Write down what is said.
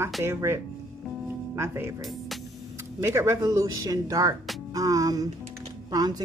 My favorite. Makeup Revolution Dark Bronzing.